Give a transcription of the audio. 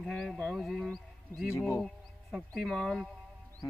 है, बायोजिंक, जीवो, शक्तिमान।